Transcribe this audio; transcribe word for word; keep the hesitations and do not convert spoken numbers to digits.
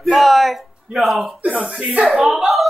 Bye. Yo, yo, team combo.